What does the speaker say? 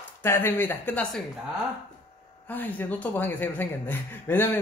다 됩니다. 끝났습니다. 아, 이제 노트북 한 개 새로 생겼네. 왜냐면.